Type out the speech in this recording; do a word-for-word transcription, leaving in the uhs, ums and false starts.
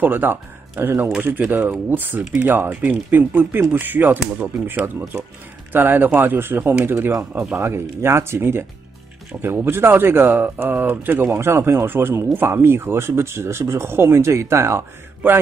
扣得到。但是呢，我是觉得无此必要啊，并并不并不需要这么做，并不需要这么做。再来的话，就是后面这个地方，呃，把它给压紧一点。OK，我不知道这个呃，这个网上的朋友说什么无法密合，是不是指的是不是后面这一带啊？不然。